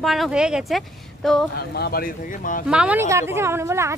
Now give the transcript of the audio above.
বানানো হয়ে গেছে। তো মা বাড়ি থেকে মামনি গাড়ি দিয়েছে, মামনি বলে।